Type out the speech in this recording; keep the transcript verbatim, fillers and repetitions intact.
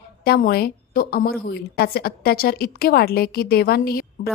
त्यामुळे तो अमर होईल. त्याचे अत्याचार इतके वाढले की देवांनीही.